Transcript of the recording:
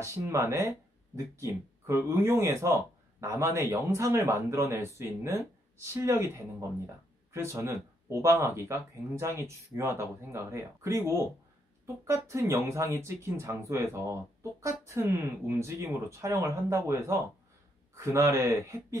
자신만의 느낌, 그걸 응용해서 나만의 영상을 만들어낼 수 있는 실력이 되는 겁니다. 그래서 저는 모방하기가 굉장히 중요하다고 생각을 해요. 그리고 똑같은 영상이 찍힌 장소에서 똑같은 움직임으로 촬영을 한다고 해서 그날의 햇빛